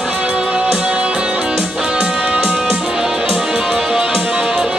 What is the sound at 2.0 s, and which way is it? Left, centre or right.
Music, right.